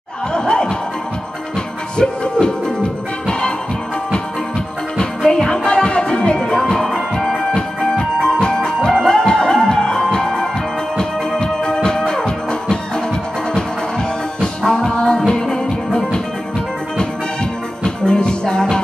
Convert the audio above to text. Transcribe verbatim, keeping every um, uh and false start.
어허이. 내 양말 하나 좀 해줘, 양말. 사랑했던 그 사랑.